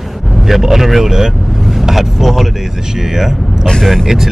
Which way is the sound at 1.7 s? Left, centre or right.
Centre.